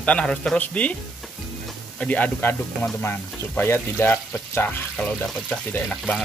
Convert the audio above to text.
Harus terus diaduk-aduk teman-teman supaya tidak pecah. Kalau udah pecah tidak enak banget.